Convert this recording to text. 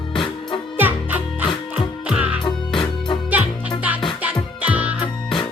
Da, da, da, da, da. Da, da, da, da, da.